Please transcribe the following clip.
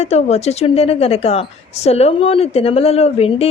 వచ్చుచుండెను గనక సొలొమోను దినములలో వెండి